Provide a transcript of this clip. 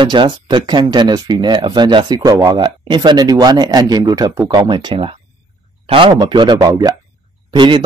Avengers The Kang Dynasty နဲ့ Avengers Secret War က Infinity War နဲ့ Endgame တို့ထက်ပိုကောင်းမယ်ထင်လား။ဒါကတော့မပြောတတ်ပါဘူးဗျ။ဘယ်တွေ။